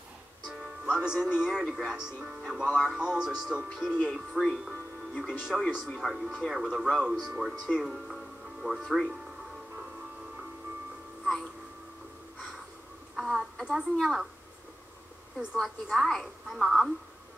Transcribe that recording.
Love is in the air, Degrassi, and while our halls are still PDA free, you can show your sweetheart you care with a rose or two or three. Hi. A dozen yellow. Who's the lucky guy? My mom.